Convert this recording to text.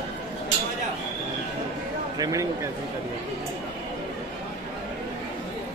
Trimming cancel करिए।